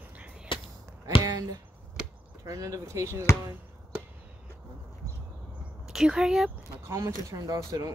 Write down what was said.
And turn notifications on. Can you hurry up? My comments are turned off, so don't.